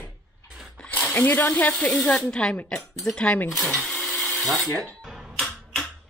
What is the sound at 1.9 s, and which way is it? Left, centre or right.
Speech, centre.